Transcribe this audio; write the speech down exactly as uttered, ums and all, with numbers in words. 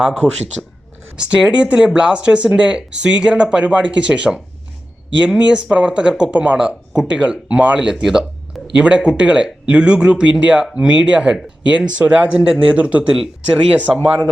ആഘോഷിച്ചു. സ്റ്റേഡിയത്തിലെ ബ്ലാസ്റ്റേഴ്സിന്റെ സ്വീകരണ പരിപാടിക്ക് ശേഷം M E S പ്രവർത്തകർക്കൊപ്പമാണ് കുട്ടികൾ മാളിലെത്തിയത്. ഇവിടെ കുട്ടികളെ Lulu group India media head N സ്വരാജിന്റെ നേതൃത്വത്തിൽ ചെറിയ സമ്മാനങ്ങൾ.